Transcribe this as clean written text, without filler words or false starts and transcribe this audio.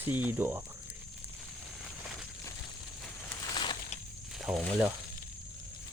สี่ดอก เถามาแล้ว